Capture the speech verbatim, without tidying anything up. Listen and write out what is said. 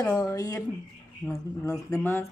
Ir los, los demás.